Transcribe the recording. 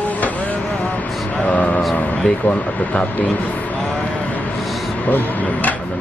Bacon at the toppings. Oh, ano.